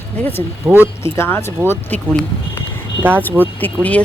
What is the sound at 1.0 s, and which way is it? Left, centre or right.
Speech, left.